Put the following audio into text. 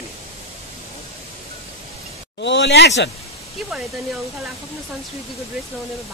Roll action. के भयो त नि अङ्कल, आफ्नो संस्कृतिको ड्रेस लाउने?